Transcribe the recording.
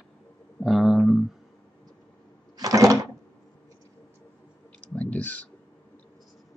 Like this.